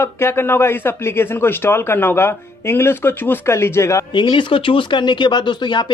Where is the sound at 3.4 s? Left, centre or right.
Left.